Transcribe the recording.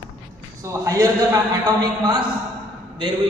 So higher the atomic mass, there will